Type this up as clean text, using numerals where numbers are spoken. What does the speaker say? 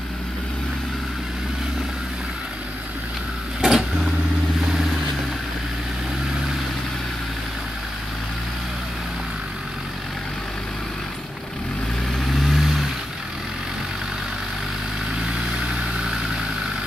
(no speech)